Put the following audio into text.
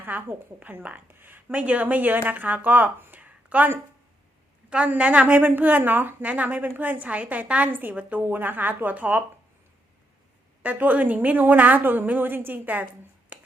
คะ6,000 บาท ไม่เยอะไม่เยอะนะคะ ก็ แนะนำให้เพื่อนๆเนาะแนะนำให้เพื่อนๆใช้ไททัน4ประตูนะคะ ตัวท็อป แต่ตัวอื่นหนิงไม่รู้นะ ตัวอื่นไม่รู้จริง ๆ แต่